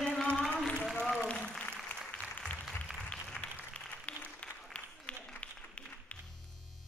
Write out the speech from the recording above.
ざいます。